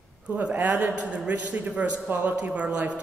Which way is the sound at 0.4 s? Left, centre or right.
Right.